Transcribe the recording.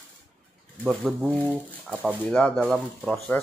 berdebu apabila dalam proses.